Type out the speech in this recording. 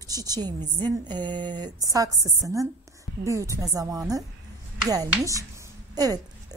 Çiçeğimizin saksısının büyütme zamanı gelmiş. Evet.